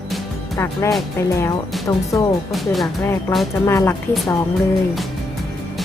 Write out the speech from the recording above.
หลักแรกไปแล้ว ตรงโซ่ก็คือหลักแรกเราจะมาหลักที่2เลย